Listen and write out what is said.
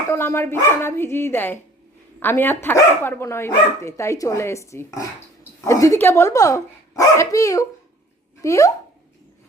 আমার বিছানা ভিজিয়ে দেয়, আমি আর থাকতে পারবো না ওই বাড়িতে, তাই চলে এসেছি। দিদিকে বলবো? এ পিউ, পিউ।